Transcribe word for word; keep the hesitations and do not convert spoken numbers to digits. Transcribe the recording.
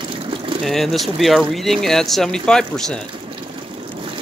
And this will be our reading at seventy-five percent.